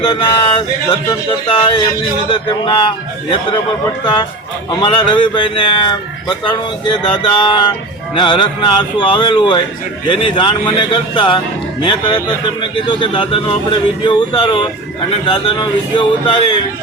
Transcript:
દાદાના દર્શન કરતા એમની નજર તેમના નેત્ર પર પડતા અમારા રવિભાઈને બતાણું કે દાદાને હરખના આંસુ આવેલું હોય, જેની જાણ મને કરતા મેં તરત જ તેમને કીધું કે દાદાનો આપણે વિડીયો ઉતારો અને દાદાનો વિડીયો ઉતારી.